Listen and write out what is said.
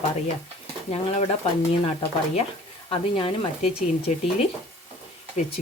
പറയുക, ഞങ്ങളവിടെ പഞ്ഞിന്നാട്ടോ പറയുക. അത് ഞാൻ മറ്റേ ചീനച്ചട്ടിയിൽ വെച്ച്.